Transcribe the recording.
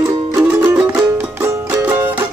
(no speech)